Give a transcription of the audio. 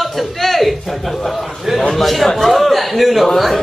Today. Online. That Nuno, man.